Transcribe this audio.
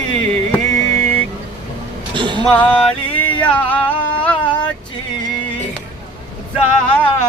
माळियाची.